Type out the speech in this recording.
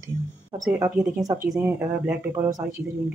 सबसे आप ये देखें सब चीज़ें ब्लैक पेपर और सारी चीज़ें जो।